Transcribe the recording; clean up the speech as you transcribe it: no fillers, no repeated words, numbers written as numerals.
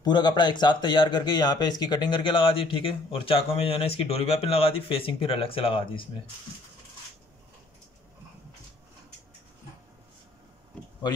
पूरा कपड़ा एक साथ तैयार करके यहाँ पे इसकी कटिंग करके लगा दी, ठीक है। और चाकू में जो है ना इसकी डोरी पाइपिंग लगा दी, फेसिंग फिर अलग से लगा दी इसमें। और।